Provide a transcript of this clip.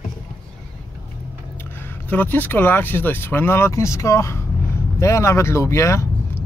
To lotnisko LAX jest dość słynne lotnisko. Ja je nawet lubię.